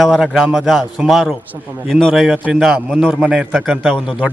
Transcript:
ಗ್ರಾಮದ ಸುಮಾರು 250ರಿಂದ 300 ಮನೆ ಇರ್ತಕ್ಕಂಥ ಒಂದು ದೊಡ್ಡ.